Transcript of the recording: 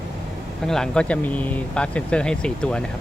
ข้างหลังก็จะมี park sensor ให้ 4 ตัวนะครับ